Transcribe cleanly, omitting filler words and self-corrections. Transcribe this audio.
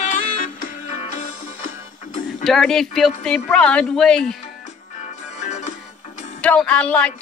Dirty, filthy Broadway. Don't I like